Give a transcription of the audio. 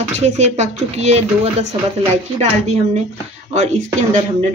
अच्छे से पक चुकी है। 2 अदद सब्ज़ इलायची डाल दी हमने और इसके अंदर हमने।